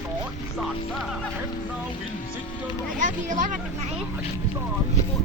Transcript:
แล้วพีรวัตรมาจากไหน